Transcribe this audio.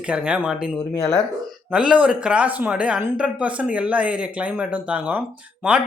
இருக்காருங்க மாட்டின் உரிமையாளர். நல்ல ஒரு கிராஸ் மாடு, 100% எல்லா ஏரியா கிளைமேட்டும் தாங்கும். மாட்டு.